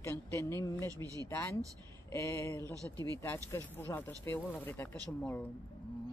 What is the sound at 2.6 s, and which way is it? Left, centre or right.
Speech, centre.